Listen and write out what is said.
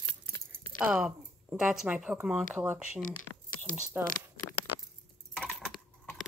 That's my Pokemon collection, some stuff.